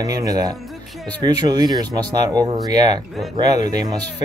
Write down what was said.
Immune to that. The spiritual leaders must not overreact, but rather they must